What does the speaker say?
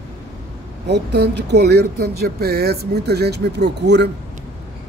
Olha o tanto de coleiro, tanto de GPS, muita gente me procura.